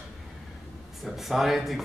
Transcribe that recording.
Step aside.